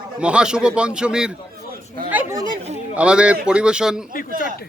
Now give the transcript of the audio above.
মহাশুভ পঞ্চমীর আমাদের পরিবেশন।